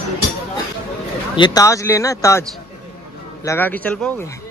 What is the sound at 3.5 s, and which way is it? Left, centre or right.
Speech, centre.